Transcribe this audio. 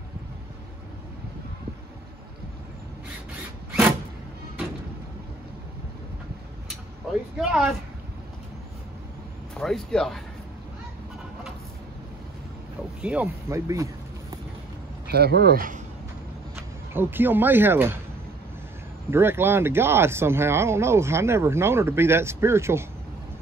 Praise God. Praise God. Oh, Kim may be have her. Oh, Kim may have a direct line to God somehow. I don't know. I never known her to be that spiritual.